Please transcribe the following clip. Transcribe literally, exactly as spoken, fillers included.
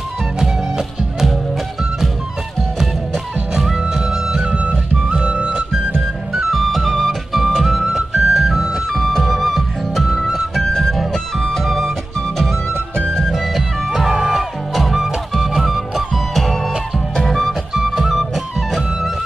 (no speech)